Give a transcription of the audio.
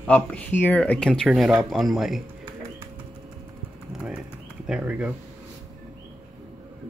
Up here, I can turn it up on my, wait, there we go.